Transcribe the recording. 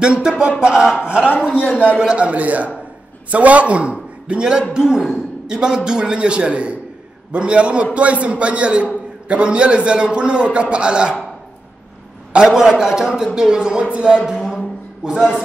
Din ti pa paɣa haramu nyɛla naa loli amiliya sawa'un di nyɛla duul i baŋ duul ni nyɛ shɛli bi mɛrilimi toys n pa nyɛli ka bi mɛli zali n ku niŋ o ka paɣa la a yi bɔra ka a chaŋ ti do o zaŋ o tila duu o zaa.